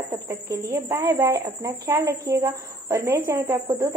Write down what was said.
तब तक के लिए बाय बाय, अपना ख्याल रखिएगा। और मेरे चैनल पे आपको दो